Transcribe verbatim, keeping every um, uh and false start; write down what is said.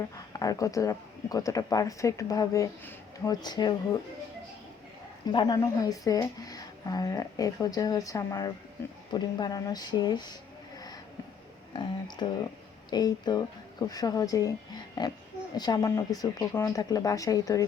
আর কতটা কতটা পারফেক্টভাবে হচ্ছে বানানো হয়েছে। আর এ পর্যায়ে হচ্ছে আমার পুডিং বানানো শেষ। তো এই তো খুব সহজেই সামান্য কিছু উপকরণ থাকলে বাসায় তৈরি।